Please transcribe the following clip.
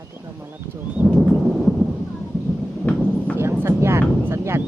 ที่เข้ามารับชม เสียงสัญญาณ